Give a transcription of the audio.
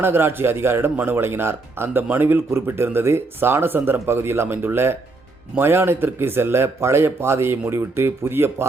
மாநகராட்சி அதிகாரியிடம் மனு வழங்கினார். அந்த மனுவில் குறிப்பிட்டிருந்தது, சானசந்திரம் பகுதியில் அமைந்துள்ள மயானத்திற்கு செல்ல பழைய பாதையை மூடிவிட்டு புதிய